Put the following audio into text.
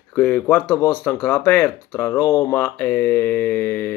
Quarto posto ancora aperto tra Roma e